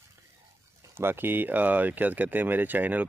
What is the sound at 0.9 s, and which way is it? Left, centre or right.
Speech, right.